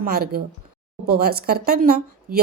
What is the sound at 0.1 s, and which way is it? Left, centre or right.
A woman's voice, right.